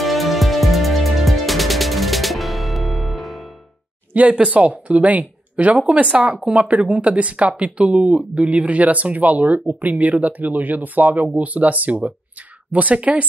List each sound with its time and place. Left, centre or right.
0.0 s music: centre
4.1 s speech: right